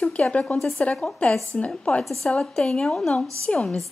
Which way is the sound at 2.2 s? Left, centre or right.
Centre.